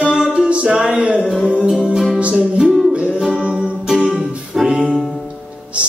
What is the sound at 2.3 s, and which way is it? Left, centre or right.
Music, centre.